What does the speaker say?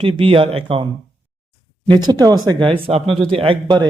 TBR account. নিচেরটাও আছে guys, আপনার যদি একবারে